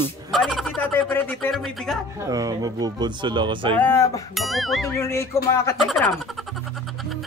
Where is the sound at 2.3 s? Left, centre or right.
Centre.